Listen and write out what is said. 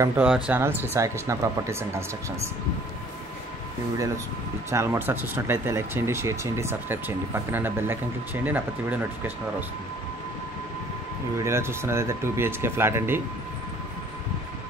Welcome to our channel Sri Sai Krishna Properties and Constructions. ఈ వీడియోలో ఈ channel మొదటిసారి చూసినట్లయితే లైక్ చేయండి, షేర్ చేయండి, సబ్స్క్రైబ్ చేయండి. పక్కన ఉన్న bell icon click చేయండి. నా ప్రతి వీడియో నోటిఫికేషన్ ద్వారా వస్తుంది. ఈ వీడియోలో చూస్తున్నదైతే 2 BHK flat అండి.